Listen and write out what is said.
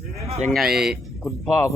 ยังไงคุณพ่อ